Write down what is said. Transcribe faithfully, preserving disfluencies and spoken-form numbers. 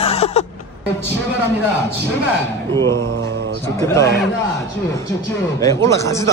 출발합니다. 출발. 우와, 좋겠다. 쭉쭉쭉. 네, 올라가지도.